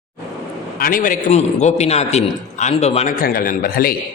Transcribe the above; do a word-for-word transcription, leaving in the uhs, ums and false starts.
அனைவருக்கும் கோபிநாத்தின் அன்பு வணக்கங்கள் நண்பர்களே.